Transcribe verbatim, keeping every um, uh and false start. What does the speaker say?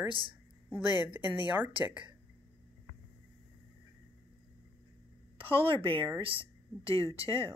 Live in the Arctic. Polar bears do too.